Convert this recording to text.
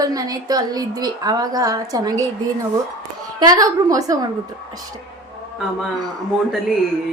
ಮನೆ ಇತ್ತು, ಅಲ್ಲಿ ಇದ್ವಿ. ಆವಾಗ ಚೆನ್ನಾಗೇ ಇದ್ವಿ ನಾವು. ಯಾರೋ ಒಬ್ರು ಮೋಸ ಮಾಡ್ಬಿಟ್ರು ಅಷ್ಟೆ. ಅಮೌಂಟಲ್ಲಿ.